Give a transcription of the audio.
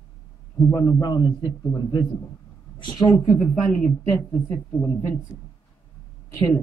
Who run around as if they were invisible, stroll through the valley of death as if they were invincible. Kill.